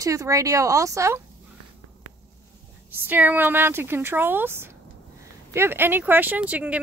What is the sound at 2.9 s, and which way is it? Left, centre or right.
A woman's voice, centre.